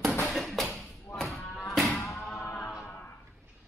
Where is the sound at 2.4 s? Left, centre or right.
Left.